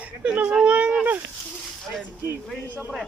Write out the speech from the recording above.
Nabuwang na.